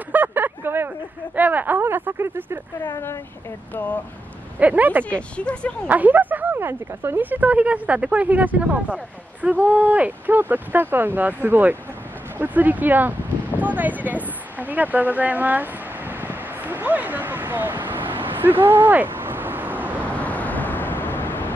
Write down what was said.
ごめん、やばい、アホが炸裂してる。これえ、何やったっけ？東本願寺。あ、東本願寺か。そう、西と東だって、これ東の方か。すごい。京都来た感がすごい。映りきらん。東大寺です。ありがとうございます。すごいな、ここ。すごい。